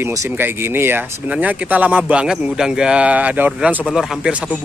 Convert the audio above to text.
Di musim kayak gini ya. Sebenarnya kita lama banget udah nggak ada orderan Sobat Lur, hampir satu